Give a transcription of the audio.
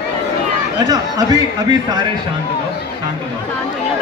अच्छा, अभी अभी सारे शांत हो जाओ, शांत हो जाओ।